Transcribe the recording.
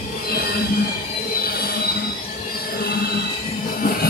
(no speech)